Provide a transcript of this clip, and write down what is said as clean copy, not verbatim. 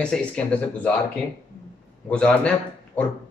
से इसके अंदर से गुजारना है और।